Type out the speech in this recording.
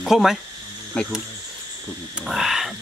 ขมไหม ไม่คุ้ม